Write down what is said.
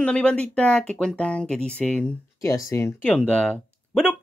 Onda, mi bandita? ¿Qué cuentan? ¿Qué dicen? ¿Qué hacen? ¿Qué onda? Bueno,